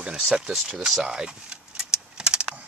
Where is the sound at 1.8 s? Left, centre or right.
Centre.